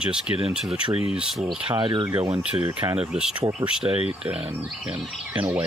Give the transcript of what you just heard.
Just get into the trees a little tighter, go into kind of this torpor state, and in a way.